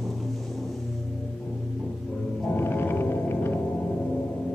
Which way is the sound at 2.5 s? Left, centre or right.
Left.